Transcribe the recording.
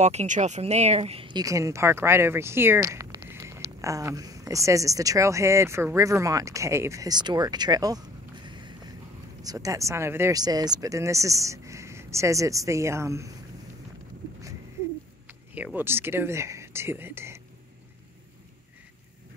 Walking trail from there. You can park right over here. It says it's the trailhead for Rivermont Cave Historic Trail. That's what that sign over there says. But then this says it's the, here, we'll just get over there to it.